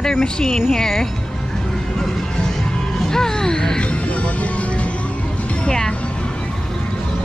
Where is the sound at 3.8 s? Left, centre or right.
Left.